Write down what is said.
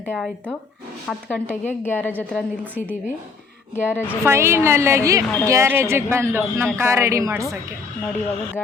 ಆಯಿತು. 10 ಗಂಟೆಗೆ ಗ್ಯಾರೇಜ್ ಹತ್ರ ನಿಲ್ಲಿಸಿದ್ದೀವಿ. ಗ್ಯಾರೇಜ್ ಫೈನಲ್ ಆಗಿ ಗ್ಯಾರೇಜಿಗೆ ಬಂದು ನಮ್ಮ ಕಾರ್ ರೆಡಿ ಮಾಡ್ಸೋಕ್ಕೆ. ನೋಡಿ, ಇವಾಗ.